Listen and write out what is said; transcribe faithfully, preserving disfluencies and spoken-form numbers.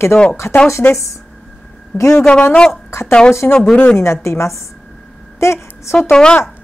けど、型押しです。牛革の型押しのブルーになっています。で、外は。